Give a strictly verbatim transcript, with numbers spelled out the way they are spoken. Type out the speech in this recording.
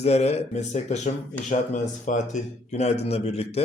Sizlere meslektaşım İnşaat Mühendisi Fatih Günaydın'la birlikte.